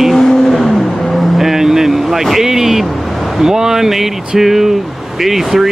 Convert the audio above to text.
And then like 81, 82, 83.